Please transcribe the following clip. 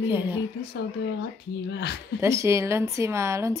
Tab sis luag ntxhi mas luag ntxhi.